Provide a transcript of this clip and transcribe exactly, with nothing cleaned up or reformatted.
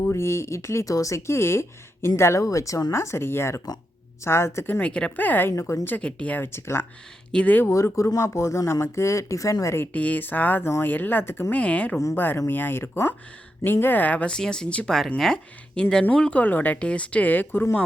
பூரி, இட்லி, தோசைக்கு இந்த அளவு வச்சோன்னா சரியாக இருக்கும். சாதத்துக்குன்னு வைக்கிறப்ப இன்னும் கொஞ்சம் கெட்டியாக வச்சுக்கலாம். இது ஒரு குருமா போதும் நமக்கு. டிஃபன் வெரைட்டி, சாதம் எல்லாத்துக்குமே ரொம்ப அருமையாக இருக்கும். நீங்கள் அவசியம் செஞ்சு பாருங்கள். இந்த நூல்கோலோட டேஸ்ட்டு குருமா.